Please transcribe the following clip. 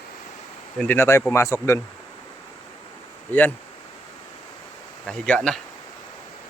Hindi na tayo pumasok doon. Ayan. Nahiga na.